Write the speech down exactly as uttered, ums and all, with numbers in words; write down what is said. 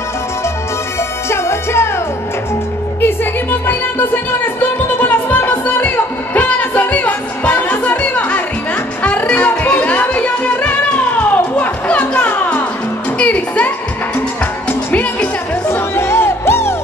Chau, chau. Y seguimos bailando, señores. Todo el mundo con las palmas arriba. Palmas arriba, palmas arriba. Arriba, arriba, arriba. Villa Guerrero, Oaxaca. Y dice, mira qué sabroso.